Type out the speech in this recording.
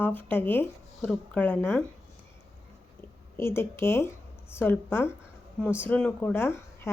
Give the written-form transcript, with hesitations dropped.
ಸಾಫ್ಟಾಗಿ ರುಬ್ಕೊಳ್ಳೋಣ. ಇದಕ್ಕೆ ಸ್ವಲ್ಪ ಮೊಸರನ್ನು ಕೂಡ.